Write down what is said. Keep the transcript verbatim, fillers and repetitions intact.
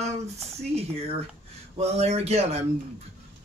Let's see here. Well, there again, I'm.